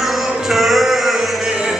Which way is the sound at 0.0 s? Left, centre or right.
Centre.